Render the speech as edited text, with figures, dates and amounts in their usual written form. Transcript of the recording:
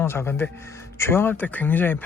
작은데 조향할 때 굉장히.